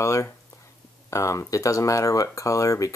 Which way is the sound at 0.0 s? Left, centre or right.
Left.